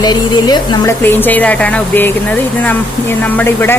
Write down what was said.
രീതിയിൽ നമ്മൾ ക്ലീൻ ചെയ്തായിട്ടാണ് ഉപയോഗിക്കുന്നത്. ഇത് നമ്മുടെ ഇവിടെ.